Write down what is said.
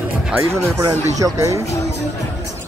Ahí es donde se pone el disc jockey.